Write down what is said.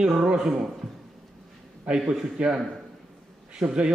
Розумом, а й почуттями, щоб за